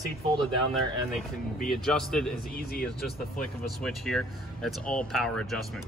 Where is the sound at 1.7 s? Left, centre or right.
Centre.